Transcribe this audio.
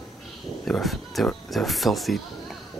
They were filthy.